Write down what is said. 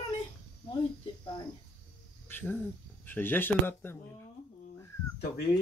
No i ty panie. 60 lat temu już. To wy.